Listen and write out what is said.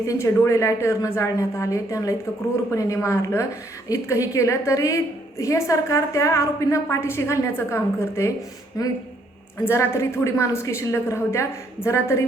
त्यांचे डोळे लायटरनं जाळण्यात आले, त्यांना इतकं क्रूरपणे मारलं, इतकंही केलं तरी हे सरकार त्या आरोपींना पाठीशी घालण्याचं काम करते. जरा तरी थोडी माणुसकी शिल्लक राहू द्या, जरा तरी.